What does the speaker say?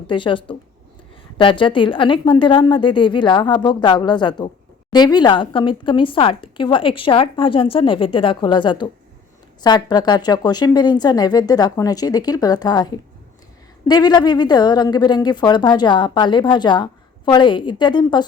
उद्देश असतो. राज्यातील अनेक मंदिरांमध्ये देवीला हा भोग दावला जातो. देवीला कमीत कमी 60 किंवा 108 भाज्यांचा नैवेद्य दाखवला जातो. 60 प्रकारच्या कोशिंबिरींचा नैवेद्य दाखवण्याची देखील प्रथा आहे. देवीला विविध रंगबिरंगी फळभाज्या, पालेभाज्या, फळे इत्यादींपासून.